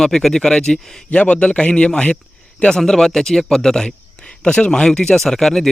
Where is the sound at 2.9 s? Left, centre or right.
Centre.